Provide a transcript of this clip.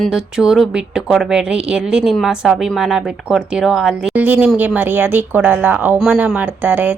ಒಂದು ಚೂರು ಬಿಟ್ಟು ಕೊಡಬೇಡ್ರಿ. ಎಲ್ಲಿ ನಿಮ್ಮ ಸ್ವಾಭಿಮಾನ ಬಿಟ್ಕೊಡ್ತೀರೋ ಅಲ್ಲಿ ನಿಮಗೆ ಮರ್ಯಾದೆ ಕೊಡಲ್ಲ, ಅವಮಾನ ಮಾಡ್ತಾರೆ.